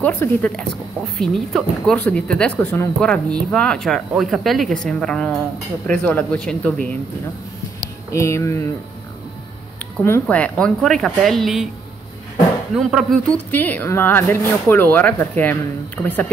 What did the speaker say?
Corso di tedesco, ho finito il corso di tedesco e sono ancora viva, cioè ho i capelli che sembrano che ho preso la 220, no? E comunque ho ancora i capelli, non proprio tutti, ma del mio colore, perché come sapete.